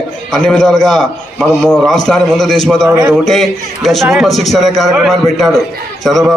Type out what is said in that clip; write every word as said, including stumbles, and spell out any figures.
అన్ని విధాలుగా మనం రాష్ట్రాన్ని ముందుకు తీసుకుపోతామనేది ఒకటి. ఇంకా సూపర్ సిక్స్ అనే కార్యక్రమాన్ని పెట్టాడు చంద్రబాబు.